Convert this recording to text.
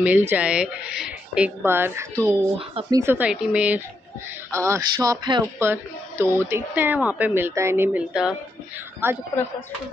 मिल जाए एक बार। तो अपनी सोसाइटी में शॉप है ऊपर, तो देखते हैं वहाँ पे मिलता है नहीं मिलता। आज ऊपर फर्स्ट।